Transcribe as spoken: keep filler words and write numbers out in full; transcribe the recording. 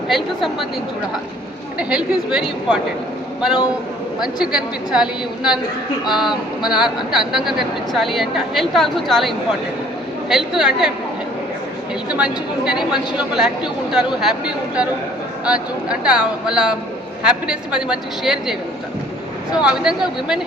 Health సంబంధించి కూడా, అంటే health is very important. మనం మంచిగా కనిపించాలి, ఉన్న ఆ, మన అంటే అందంగా కనిపించాలి అంటే హెల్త్ ఆల్సో చాలా ఇంపార్టెంట్. హెల్త్ అంటే హెల్త్ మంచిగా ఉంటేనే మనిషి లోపల యాక్టివ్గా ఉంటారు, హ్యాపీగా ఉంటారు. ఆ, చూ- అంటే ఆ వాళ్ళ హ్యాపీనెస్ పది మంచిగా షేర్ చేయగలుగుతారు. సో ఆ విధంగా విమెన్.